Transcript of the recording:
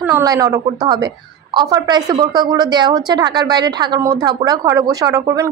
Online order করতে হবে। Offer প্রাইসে বোরকাগুলো দেওয়া হচ্ছে। ঢাকার বাইরে, ঢাকার মধ্যে আপুরা ঘরে বসে অর্ডার করবেন।